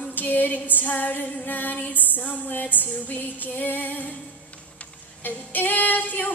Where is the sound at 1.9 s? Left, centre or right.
Left.